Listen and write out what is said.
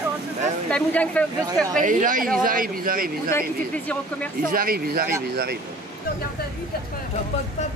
Bah, Moudenc veut se faire Et ils arrivent, ils arrivent, ils arrivent, ils arrivent. Moudenc qui fait plaisir aux commerçants. Ils arrivent, ils arrivent, ils arrivent. En garde à vue, 4 heures.